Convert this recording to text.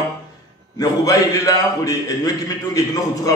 Ne khubayilila khuli enywe kimitungi kino khuchukha.